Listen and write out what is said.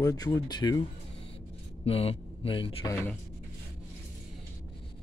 Wedgwood too? No, made in China.